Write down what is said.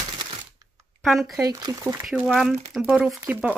Pancake'i kupiłam, borówki, bo